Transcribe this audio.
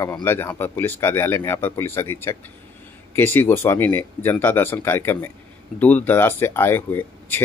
मामला, जहां पर पुलिस कार्यालय में अपर पुलिस अधीक्षक केसी गोस्वामी ने जनता दर्शन कार्यक्रम में दूर दराज से आए हुए 6